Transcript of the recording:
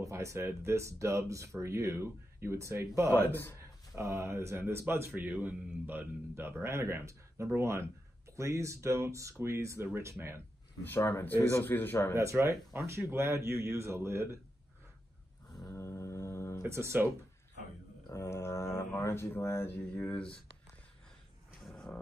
If I said, this dub's for you, you would say bud. Buds. And this bud's for you, and bud and dub are anagrams. Number one, please don't squeeze the rich man. Charmin. Squeeze, don't squeeze the Charmin. That's right. Aren't you glad you use a lid? It's a soap. Aren't you glad you use...